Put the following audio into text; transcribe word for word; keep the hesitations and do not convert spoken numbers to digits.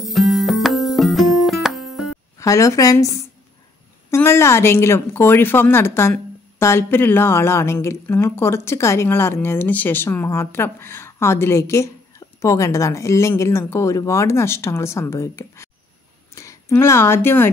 Hello friends, നിങ്ങളിൽ ആരെങ്കിലും കോഴി ഫാം നടത്താൻ താല്പര്യമുള്ള ആളാണെങ്കിൽ നിങ്ങൾ കുറച്ച് കാര്യങ്ങൾ അറിഞ്ഞതിന് ശേഷം മാത്രം അതിലേക്ക് പോകേണ്ടതാണ്. ഇല്ലെങ്കിൽ നിങ്ങൾക്ക് ഒരുപാട് നഷ്ടങ്ങൾ സംഭവിക്കും. നിങ്ങൾ ആദ്യമായിട്ട്